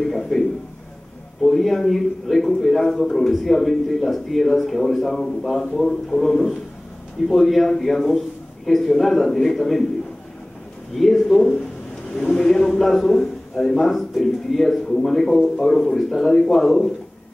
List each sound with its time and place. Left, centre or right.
0.0 s a sound: centre
1.4 s a man's voice: centre
11.0 s a man's voice: centre